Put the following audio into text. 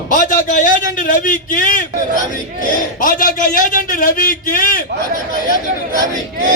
பாஜக ஏஜென்ட் ரவிக்கு, பாஜக ஏஜென்ட் ரவிக்கு.